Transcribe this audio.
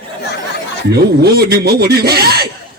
ಯವ್ವೋ, ನಿಮ್ಮ ಅವ್ವ.